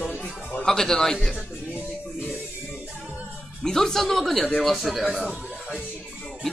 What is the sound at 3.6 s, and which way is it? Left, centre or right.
Speech, centre.